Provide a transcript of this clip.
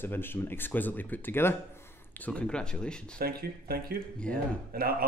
Instrument exquisitely put together. So congratulations. Thank you, thank you. Yeah. And